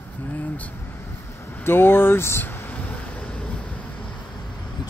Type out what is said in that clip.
And doors. The